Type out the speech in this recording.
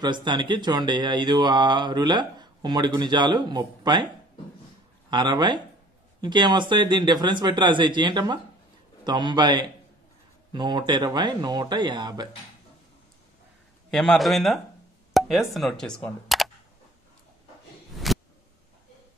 ప్రస్తుతానికి చూడండి, 5 6ల ఉమ్మడి గుణిజాలు 30, 60, ఇంకేమొస్తాయి దీని డిఫరెన్స్ పెట్టి రాసేయచ్చు. ఏంటమ్మా 90, 120, 150. ఏమో అర్థమైందా? ఎస్, నోట్ చేసుకోండి.